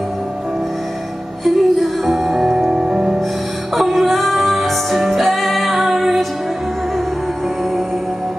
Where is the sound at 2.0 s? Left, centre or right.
Centre.